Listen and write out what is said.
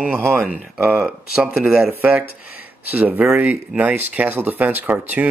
Hun, something to that effect. This is a very nice castle defense cartoon.